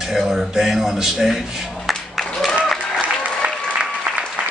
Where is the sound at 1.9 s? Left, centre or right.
Centre.